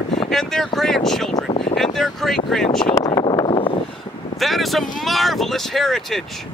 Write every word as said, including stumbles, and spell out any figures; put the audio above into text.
And their grandchildren and their great-grandchildren. That is a marvelous heritage.